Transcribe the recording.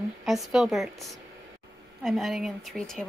as filberts. I'm adding in 3 tablespoons.